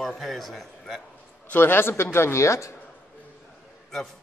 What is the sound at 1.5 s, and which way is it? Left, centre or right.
Speech, left.